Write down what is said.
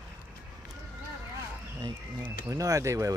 Yeah, we've no idea where